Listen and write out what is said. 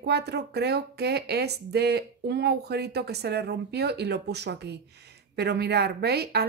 4 creo que es de un agujerito que se le rompió y lo puso aquí. Pero mirar, ¿veis?